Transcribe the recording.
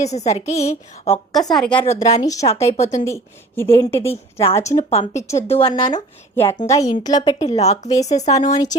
చేసేసరికి ఒక్కసారిగా రుద్రాని షాక్ అయిపోతుంది. ఇదేంటిది, రాజును పంపించొద్దు అన్నాను, ఏకంగా ఇంట్లో పెట్టి లాక్ వేసేసాను అని.